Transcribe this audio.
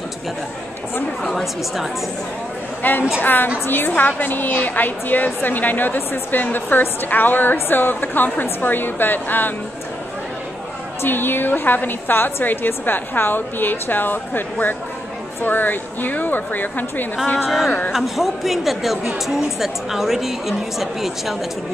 Together. Wonderful. Once we start. And do you have any ideas? I mean, I know this has been the first hour or so of the conference for you, but do you have any thoughts or ideas about how BHL could work for you or for your country in the future? I'm hoping that there'll be tools that are already in use at BHL that will be